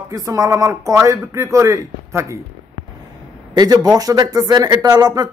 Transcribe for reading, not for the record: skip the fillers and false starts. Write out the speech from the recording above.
কিছু মালামাল ক্রয় বিক্রি করে থাকি। এই যে বক্সটা দেখতেছেন, এটা হলো আপনার